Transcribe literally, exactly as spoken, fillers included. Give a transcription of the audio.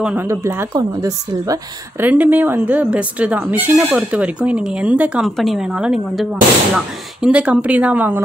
ஒன்று வந்து பிளாக், ஒன்று வந்து சில்வர். ரெண்டுமே வந்து பெஸ்ட்டு தான். மிஷினை பொறுத்த வரைக்கும் நீங்கள் எந்த கம்பெனி வேணாலும் நீங்கள் வந்து வாங்கிக்கலாம். இந்த கம்பெனி தான் வாங்கணும்.